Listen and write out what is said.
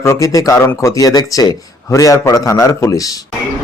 প্রকৃত কারণ খতিয়ে দেখছে হরিহরপাড়া থানার পুলিশ।